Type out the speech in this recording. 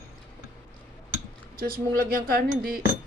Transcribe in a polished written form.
Sus mong lagyan kanin, di.